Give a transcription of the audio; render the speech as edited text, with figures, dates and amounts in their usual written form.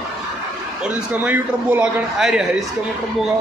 और जिसका मैं you turbo लागण आ रहा है, इसका मैं टर्बो का।